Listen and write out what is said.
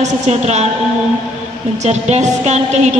Kesejahteraan umum, mencerdaskan kehidupan.